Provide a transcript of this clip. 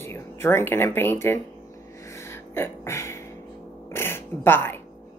You drinking and painting? Bye.